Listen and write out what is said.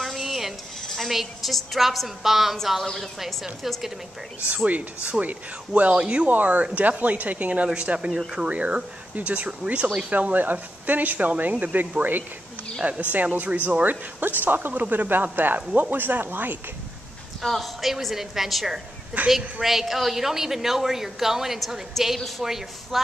Me, and I may just drop some bombs all over the place, so it feels good to make birdies. Sweet, sweet. Well, you are definitely taking another step in your career. You just recently finished filming The Big Break at the Sandals Resort. Let's talk a little bit about that. What was that like? Oh, it was an adventure. The Big Break. Oh, you don't even know where you're going until the day before your flight.